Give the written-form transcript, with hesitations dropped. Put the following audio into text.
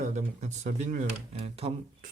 Herhalde mıknatısa, bilmiyorum. Yani tam.